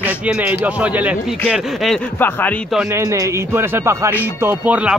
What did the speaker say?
Tiene, yo soy el speaker, el pajarito nene, y tú eres el pajarito por la